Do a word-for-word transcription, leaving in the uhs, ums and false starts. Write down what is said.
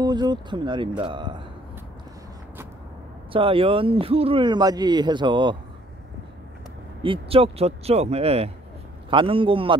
크루즈 터미널입니다. 자, 연휴를 맞이해서 이쪽 저쪽, 예, 가는 곳마다.